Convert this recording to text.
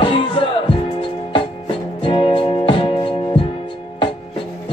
Up.